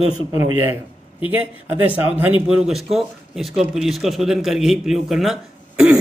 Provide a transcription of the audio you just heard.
दोष उत्पन्न हो जाएगा। ठीक है, अतः सावधानी पूर्वक इसको शोधन करके ही प्रयोग करना।